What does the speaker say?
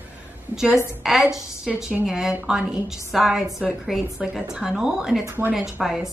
Just edge stitching it on each side so it creates like a tunnel, and it's 1 inch by a